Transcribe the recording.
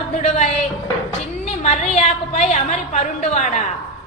చిన్ని మర్రి ఆకుపై అమరి పరుండువాడా.